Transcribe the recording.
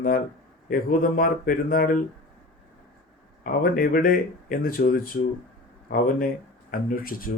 എന്നാൽ യഹൂദന്മാർ പെരുന്നാളിൽ അവൻ എവിടെ എന്ന് ചോദിച്ചു അവനെ അന്വേഷിച്ചു.